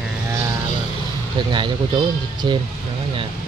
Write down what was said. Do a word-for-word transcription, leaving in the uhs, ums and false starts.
À, thường ngày cho cô chú anh chị xem đó cả nhà.